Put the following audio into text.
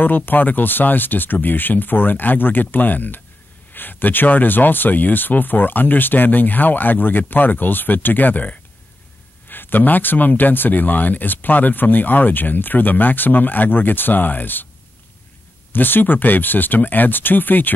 Total particle size distribution for an aggregate blend. The chart is also useful for understanding how aggregate particles fit together. The maximum density line is plotted from the origin through the maximum aggregate size. The SuperPave system adds two features.